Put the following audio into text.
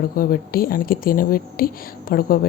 పడుకోబెట్టి, ఆయనకి తినబెట్టి పడుకోబెట్టి.